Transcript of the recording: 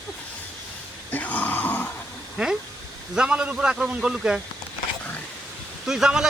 হ্যাঁ, জামালের উপর আক্রমণ করলু কে? তুই জামালের।